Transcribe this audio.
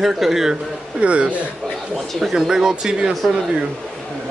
Haircut here. Look at this. Freaking big old TV in front of you.